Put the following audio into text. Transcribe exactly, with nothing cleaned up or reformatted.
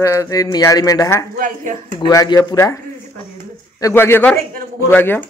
ନିଆଳି ମେଣ୍ଢା, ଗୁଆ ଘିଅ ପୁରା। ଏ ଗୁଆ ଘିଅ କର, ଗୁଆ ଘିଅ।